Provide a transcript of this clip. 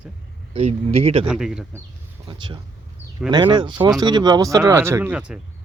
এই দিঘিটাতে? হ্যাঁ, দিঘিটাতে। আচ্ছা, মানে এখানে সমস্ত কিছু ব্যবস্থাটা আছে আর কি। আছে।